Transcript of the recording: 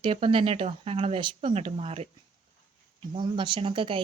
കിട്ടിയപ്പം തന്നെ കേട്ടോ ഞങ്ങളെ വിശപ്പ് ഇങ്ങോട്ട് മാറി. അപ്പം ഭക്ഷണമൊക്കെ.